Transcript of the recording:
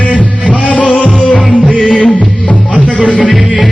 బాబు అంది అత్త కొడుకుని.